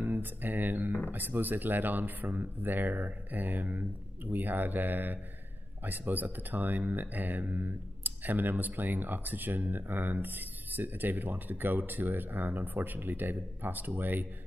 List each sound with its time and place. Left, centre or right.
0.0 s speech: right